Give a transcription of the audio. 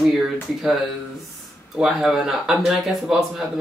Weird because why have I not? I mean, I guess I've also had them.